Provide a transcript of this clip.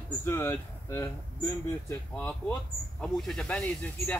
Zöld gömböcöt alkot. Amúgy, hogyha benézünk ide,